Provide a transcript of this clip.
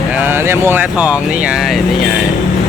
เนี่ยม่วงและทองนี่ไง นี่ไง